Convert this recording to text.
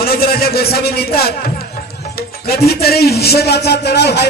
मनोजराजा गोसावी लिहितात, कधीतरी हिशोबाचा तणाव.